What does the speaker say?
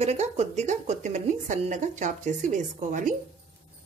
చివరగా కొద్దిగా కొత్తిమీరని సన్నగా చాప్ చేసి వేసుకోవాలి.